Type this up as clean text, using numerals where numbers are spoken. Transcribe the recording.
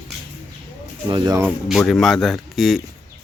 ওই যে আমার বুড়ি মা দেখেন কি।